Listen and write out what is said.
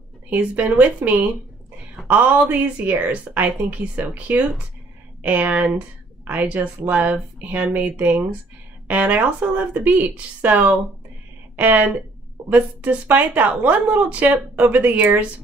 He's been with me all these years. I think he's so cute, and I just love handmade things. And I also love the beach. But despite that one little chip over the years,